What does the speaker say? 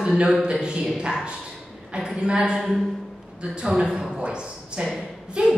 The note that she attached. I could imagine the tone of her voice. It said, "They